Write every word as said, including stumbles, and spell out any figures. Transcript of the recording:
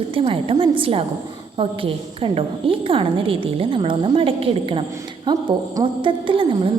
കൃത്യമായിട്ട് മനസ്സിലാകും. ഓക്കെ, കണ്ടോ, ഈ കാണുന്ന രീതിയിൽ നമ്മളൊന്ന് മടക്കിയെടുക്കണം. അപ്പോൾ മൊത്തത്തിൽ നമ്മൾ.